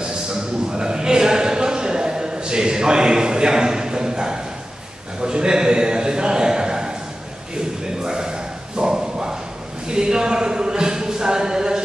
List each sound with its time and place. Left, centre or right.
0.0 s a sound: centre
5.2 s a man's voice: centre
7.5 s bow-wow: centre
9.8 s speech: centre